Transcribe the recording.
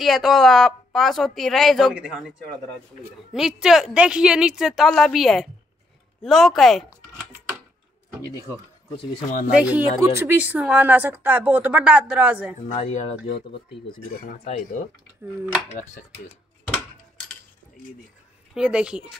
है तो हवा पास होती रहे। जो नीचे वाला दराज खोल के दिखा। नीचे देखिए, नीचे ताला भी है, लॉक है। ये देखो, कुछ भी सामान, देखिए, कुछ भी सामान आ सकता है, बहुत बड़ा दराज है। नारियल, जोत बत्ती कुछ भी रखना चाहे तो रख सकते हो। ये देखो। ये देखिए।